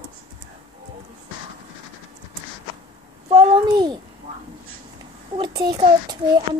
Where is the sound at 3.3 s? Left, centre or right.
Centre.